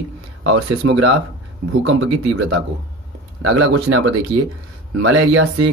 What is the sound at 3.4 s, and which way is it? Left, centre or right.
Speech, right.